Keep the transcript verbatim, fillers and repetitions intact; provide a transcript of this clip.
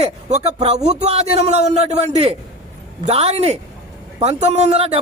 ఒక ప్రభుత్వాధీనంలో ఉన్నటువంటి దారిని పంతొమ్మిది వందల.